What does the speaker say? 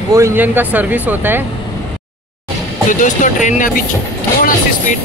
वो इंजन का सर्विस होता है। तो दोस्तों ट्रेन ने अभी थोड़ा सी स्पीड।